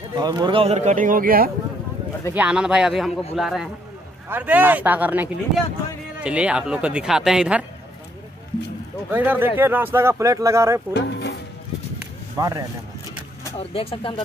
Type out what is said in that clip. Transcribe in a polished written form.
और मुर्गा उधर कटिंग हो गया है। और देखिए आनंद भाई अभी हमको बुला रहे हैं नाश्ता करने के लिए। चलिए आप लोग को दिखाते हैं इधर। तो इधर देखिए नाश्ता का प्लेट लगा रहे हैं, पूरा बांट रहे हैं। और देख सकते हैं।